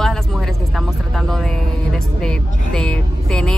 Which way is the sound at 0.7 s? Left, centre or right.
Centre.